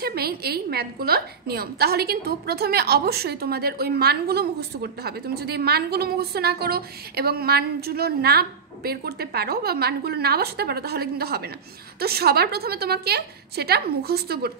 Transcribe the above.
Main এই ম্যাথগুলোর নিয়ম। তাহলে কিন্তু প্রথমে অবশ্যই তোমাদের ওই মানগুলো মুখস্থ করতে হবে। তুমি যদি এই মানগুলো মুখস্থ না করো এবং মানগুলো না বের করতে পারো বা মানগুলো না বসাতে পারো, তাহলে কিন্তু হবে না। তো সবার প্রথমে তোমাকে সেটা মুখস্থ করতে